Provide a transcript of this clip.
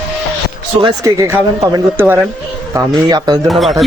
So guys, কে কে খাবেন comment করতে পারেন, তো আমি আপনাদের জন্য পাঠাচ্ছি।